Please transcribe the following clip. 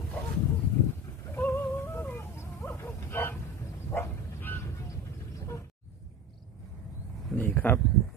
นี่ครับ